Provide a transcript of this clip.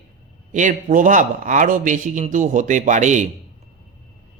এর প্রভাব আরও বেশি কিন্তু হতে পারে।